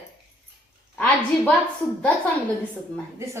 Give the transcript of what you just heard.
अजिबात सुद्धा चांगलं दिसत नाही. दिसत.